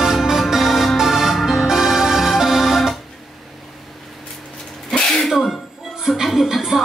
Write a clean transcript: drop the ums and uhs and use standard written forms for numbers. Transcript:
Thật khiêm tốn, sự khác biệt thật rõ.